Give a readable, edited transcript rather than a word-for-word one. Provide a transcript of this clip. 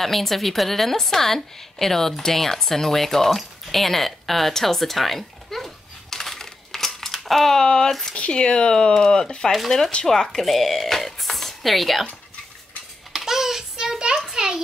That means if you put it in the sun, it'll dance and wiggle. And it tells the time. Oh, it's cute. 5 little chocolates. There you go. So that's how